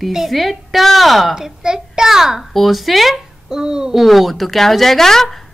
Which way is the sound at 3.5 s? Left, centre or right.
Centre.